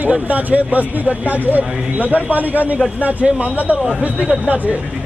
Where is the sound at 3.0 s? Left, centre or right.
Right.